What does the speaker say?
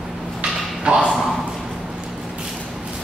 Boss.